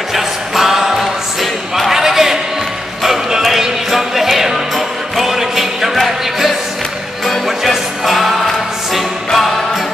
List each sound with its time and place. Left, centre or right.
0.1 s music: centre
1.8 s a sound: centre
3.0 s music: centre